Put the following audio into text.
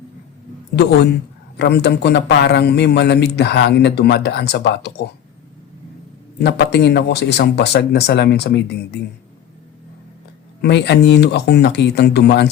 Doon, ramdam ko na parang may malamig na hangin na dumadaan sa batok ko. Napatingin ako sa isang basag na salamin sa may dingding. May anino akong nakitang dumaan.